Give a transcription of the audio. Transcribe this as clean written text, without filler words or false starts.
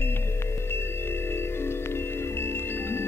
(no speech)